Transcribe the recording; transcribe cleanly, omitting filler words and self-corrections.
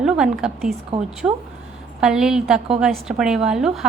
1 cup తీసుకోవచ్చు. పల్లీలు తక్కువగా ఇష్టపడే వాళ్ళు.